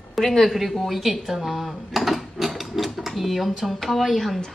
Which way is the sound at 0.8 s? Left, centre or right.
Centre.